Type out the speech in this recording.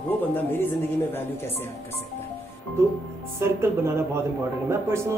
वो बंदा मेरी ज़िंदगी में वैल्यू कैसे ऐड कर सकता है। तो सर्कल बनाना बहुत इंपॉर्टेंट है। मैं पर्सनल।